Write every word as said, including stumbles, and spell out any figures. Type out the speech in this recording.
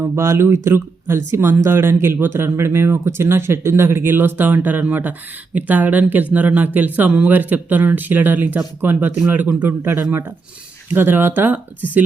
బాలు ఇద్దరు కలిసి మందు తాగడానికి వెళ్ళిపోతారు అనమాట. మేము ఒక చిన్న షెడ్ ఉంది, అక్కడికి వెళ్ళి వస్తామంటారనమాట. మీరు తాగడానికి వెళ్తున్నారో నాకు తెలుసు, అమ్మమ్మ గారికి చెప్తాను అంటే షీలా డార్లింగ్ చెప్పుకో అని బతిమలాడుకుంటూ ఉంటాడనమాట. ఇంకా తర్వాత సుశీల.